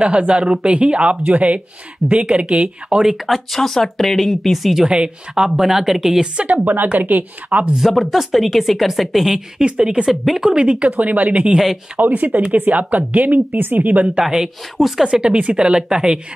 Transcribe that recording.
1000 रुपए ही आप जो है दे करके और एक अच्छा सा ट्रेडिंग पीसी जो है आप बना करके, ये सेटअप बना करके आप जबरदस्त तरीके से कर सकते हैं। इस तरीके से बिल्कुल भी दिक्कत होने वाली नहीं है। और इसी तरीके से आपका गेमिंग पीसी भी बनता है, उसका सेटअप इसी तरह लगता है।